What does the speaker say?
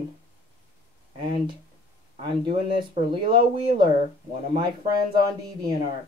And I'm doing this for Leelo Wheeler, one of my friends on DeviantArt.